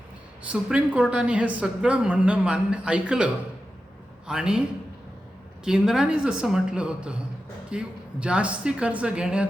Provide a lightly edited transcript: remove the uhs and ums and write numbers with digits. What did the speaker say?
Supreme कोर्टाने हे सगळं म्हणणं मान्य ऐकलं आणि केंद्राने जसं म्हटलं होतं की जास्ती कर्ज घेण्यात.